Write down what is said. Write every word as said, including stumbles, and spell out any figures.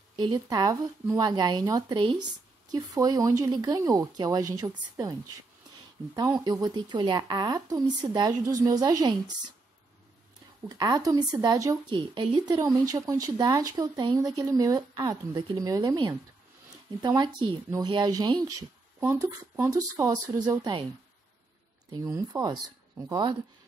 Ele estava no H N O três, que foi onde ele ganhou, que é o agente oxidante. Então, eu vou ter que olhar a atomicidade dos meus agentes. A atomicidade é o quê? É literalmente a quantidade que eu tenho daquele meu átomo, daquele meu elemento. Então, aqui no reagente, quanto, quantos fósforos eu tenho? Tenho um fósforo, concorda?